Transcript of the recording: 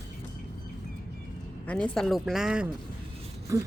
อันนี้สรุปล่าง